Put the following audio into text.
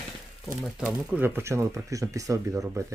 По металу. Ну, вже починали практично після обіду робити.